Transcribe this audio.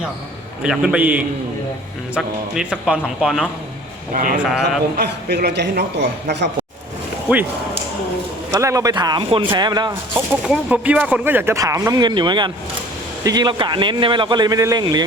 ขยับขึ้นไปอีกสักนิดสักปอนด์2 ปอนด์เนาะโอเคครับ ผมอ่ะเป็นกำลังใจให้น้องต่อนะครับผม อุ้ย ตอนแรกเราไปถามคนแพ้มาแล้วผมพี่ว่าคนก็อยากจะถามน้ำเงินอยู่เหมือนกัน จริงๆเรากะเน้นใช่ไหมเราก็เลยไม่ได้เร่งหรือ